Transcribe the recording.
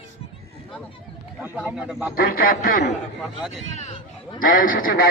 School captain যারা এসেছে।